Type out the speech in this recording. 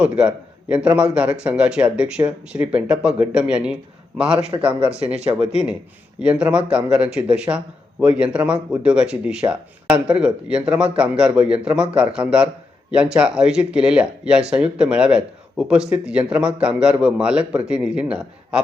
उद्गार यंत्रमागधारक संघाचे अध्यक्ष श्री पेंटप्पा गड्डम यांनी महाराष्ट्र कामगार सेनेच्या वतीने यंत्रमाग कामगारांची दशा व यंत्रमाग उद्योगाची दिशा अंतर्गत यंत्रमाग कामगार व यंत्रमाग कारखानदार यांच्या आयोजित केलेल्या या संयुक्त मेळाव्यात उपस्थित यंत्रमाग कामगार व मालक प्रतिनिधींना.